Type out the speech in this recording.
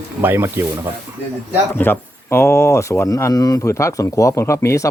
ใบมะกิ่วนะครับ นี่ครับ อ๋อ สวนอันพืชผักสวนครัวเปิ้นครับ มีสับ